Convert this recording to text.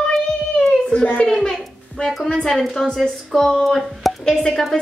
¡Ay! Es un crimen. Voy a comenzar entonces con este café.